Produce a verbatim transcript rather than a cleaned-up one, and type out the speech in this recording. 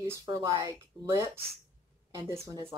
Used for like lips, and this one is like